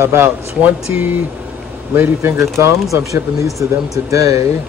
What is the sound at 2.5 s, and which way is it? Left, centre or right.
Speech, right.